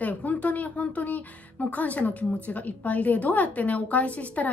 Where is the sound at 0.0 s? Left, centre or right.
Left.